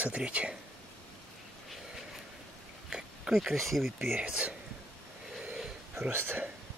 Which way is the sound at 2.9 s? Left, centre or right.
Centre.